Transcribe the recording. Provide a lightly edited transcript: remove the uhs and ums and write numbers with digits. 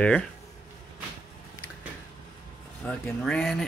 There. Fucking ran it.